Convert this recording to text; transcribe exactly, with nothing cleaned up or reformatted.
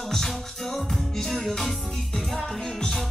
食とにじゅうよじ過ぎてやっと夕食。